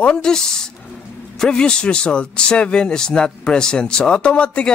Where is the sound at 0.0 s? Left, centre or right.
Centre.